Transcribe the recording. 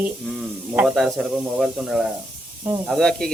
36,000 ರೂಪಾಯಿ ಮೊಬೈಲ್ ತೊಗೊಂಡಾಳ. ಅದು ಆಕಿಗೆ.